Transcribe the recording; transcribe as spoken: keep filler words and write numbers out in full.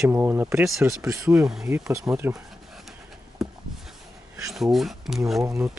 Его на пресс, распрессуем и посмотрим, что у него внутри.